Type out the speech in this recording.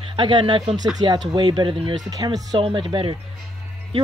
I got an iPhone 6. Yeah, it's way better than yours. The camera's so much better.